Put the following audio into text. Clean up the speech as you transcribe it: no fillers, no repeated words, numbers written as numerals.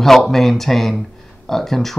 Help maintain control.